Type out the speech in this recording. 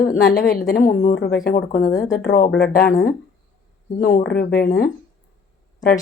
നല്ല വലുതിന് 300 രൂപയ്ക്കാണ് കൊടുക്കുന്നത്. ഇത് ഡ്രോ ബ്ലഡാണ്. ഇത് 100 രൂപയാണ്. റെഡ്.